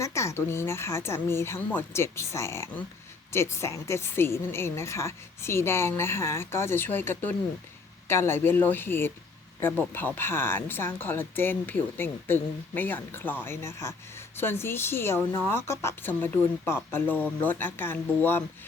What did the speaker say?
น้ากากตัวนี้นะคะจะมีทั้งหมด 7 แสง 7 แสง 7 สีนั่นเองนะคะ สีแดงนะคะก็จะช่วยกระตุ้นการไหลเวียนโลหิต ระบบเผาผลาญสร้างคอลลาเจน ผิวเต่งตึงไม่หย่อนคล้อยนะคะ ส่วนสีเขียวเนาะก็ปรับสมดุลปลอบประโลมลดอาการบวม